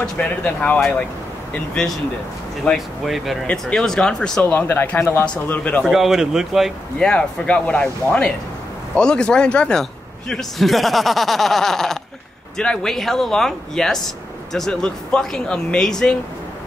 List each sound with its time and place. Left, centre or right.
0.0 s speech: centre
2.7 s speech: centre
4.5 s speech: left
5.2 s speech: centre
5.9 s a man's voice: centre
7.0 s a man's voice: centre